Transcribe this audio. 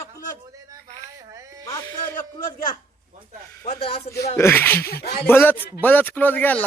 मास्तर, एक क्लोज घ्या. कोणता असं दिला. बलच बलच क्लोज घ्यायला.